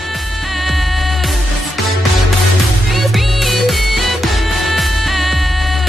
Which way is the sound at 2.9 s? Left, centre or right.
Centre.